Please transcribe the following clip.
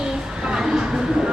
ประมาณนี้